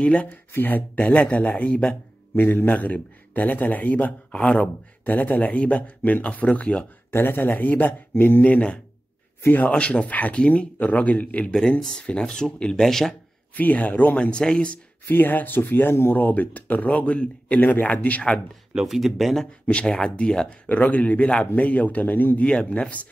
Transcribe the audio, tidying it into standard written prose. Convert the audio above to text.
فيها 3 لعيبة من المغرب، 3 لعيبة عرب، 3 لعيبة من أفريقيا، 3 لعيبة مننا. فيها أشرف حكيمي الراجل البرنس في نفسه الباشا، فيها رومان سايس، فيها سفيان مرابط الراجل اللي ما بيعديش حد، لو في دبانة مش هيعديها، الراجل اللي بيلعب 180 دقيقة بنفس.